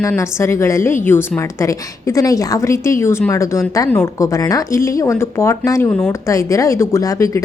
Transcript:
ನರ್ಸರಿಗಳಲ್ಲಿ use ಮಾಡ್ತಾರೆ. ಇದನ್ನು ಯಾವ ರೀತಿ ಯೂಸ್ ಮಾಡೋದು ಅಂತ ನೋಡ್ಕೊಬರೋಣ. ಇಲ್ಲಿ ಒಂದು ಪಾಟ್ನ ನೀವು ನೋಡ್ತಾ ಇದ್ದೀರಾ, ಇದು ಗುಲಾಬಿ ಗಿಡ.